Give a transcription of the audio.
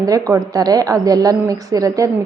ಅಂದರೆ ಕೊಡ್ತಾರೆ. ಅದೆಲ್ಲನೂ ಮಿಕ್ಸ್ ಇರುತ್ತೆ ಅದು.